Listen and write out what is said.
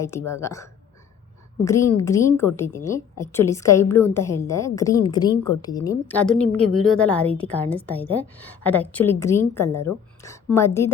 ಆಯ್ತು. ಇವಾಗ green green ಕೊಟ್ಟಿದ್ದೀನಿ. Actually sky blue ಅಂತ ಹೇಳಿದೆ, ಗ್ರೀನ್ ಗ್ರೀನ್ ಕೊಟ್ಟಿದ್ದೀನಿ. ಅದು ನಿಮಗೆ ವಿಡಿಯೋದಲ್ಲಿ ಆ ರೀತಿ ಕಾಣಿಸ್ತಾ ಇದೆ. ಅದು actually green colour. ಮಧ್ಯದ.